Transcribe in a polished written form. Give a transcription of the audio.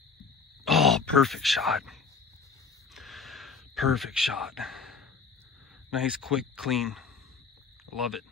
Oh, perfect shot. Perfect shot. Nice, quick, clean. I love it.